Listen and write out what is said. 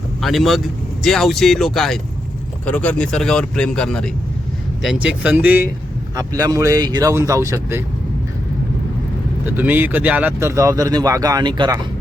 आणि मग जे हौशी लोक आहेत, खरोखर निसर्गावर प्रेम करणारे, त्यांची एक संधी आपल्यामुळे हिरावून जाऊ शकते. तर तुम्ही कधी आलात तर जबाबदारीने वागा आणि करा.